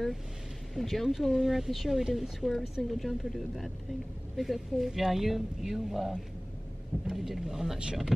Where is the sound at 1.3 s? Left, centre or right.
Centre.